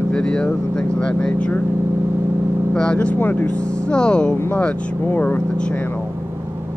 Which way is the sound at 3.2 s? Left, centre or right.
Left.